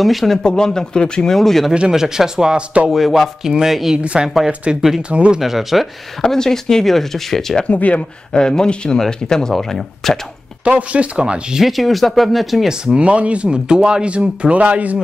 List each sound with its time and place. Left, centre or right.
0.0 s speech: centre
0.4 s a man's voice: centre
1.3 s speech: centre
1.9 s speech: centre
2.9 s speech: centre
4.0 s speech: right
5.4 s speech: centre
6.2 s speech: centre
7.6 s speech: left
8.3 s a man's voice: centre
10.6 s speech: right
11.6 s speech: centre
12.6 s speech: centre
13.0 s speech: right